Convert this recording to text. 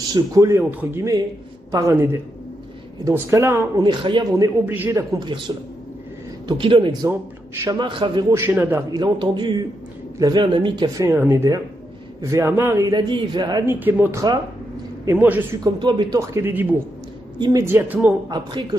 Se coller, entre guillemets, par un neder. Et dans ce cas-là, on est chayav, on est obligé d'accomplir cela. Donc il donne exemple, Shama Chavero Shenadar. Il a entendu, il avait un ami qui a fait un neder. Ve'amar, et il a dit, Ve'ani kemotra, et moi je suis comme toi, Betor Kededibour. Immédiatement après que